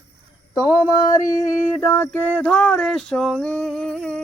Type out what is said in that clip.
তোমারই ডাকে ধরে সঙ্গে।